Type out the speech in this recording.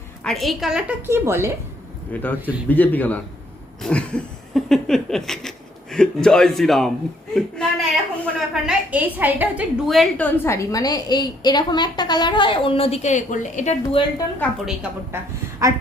আর এই কালারটা কি বলে? এটা হচ্ছে বিজেপি কালার। জয় শ্রীরাম। না না, এরকম কোনো ব্যাপার নয়। এই শাড়িটা হচ্ছে ডুয়েল টোন শাড়ি, মানে এই এরকম একটা কালার হয়, অন্যদিকে এ করলে এটা ডুয়েল টোন কাপড় এই কাপড়টা। আর